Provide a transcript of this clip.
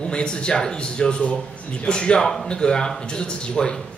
无媒自驾的意思就是说，你不需要那个啊，你就是自己会。